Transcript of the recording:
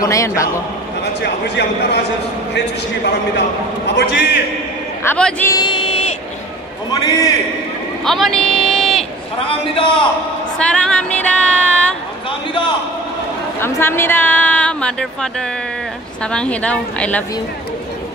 Na yun, bago. 다 같이 아버지 한번 따라 해주시기 바랍니다. 아버지, 아버지, 어머니, 어머니, 사랑합니다. 사랑합니다. 감사합니다. 감사합니다. Mother, Father, 사랑해 daw. I love you.